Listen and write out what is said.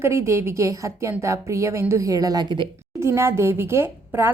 ದೇವಿಗೆ ಅತ್ಯಂತ ಪ್ರಿಯವೆಂದು ಹೇಳಲಾಗಿದೆ. ಈ ದಿನ ದೇವಿಗೆ.